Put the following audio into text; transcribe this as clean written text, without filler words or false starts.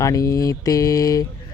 आणि ते.